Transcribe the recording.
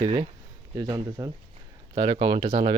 যদি জানতে চান তাহলে কমেন্টে জানাবেন।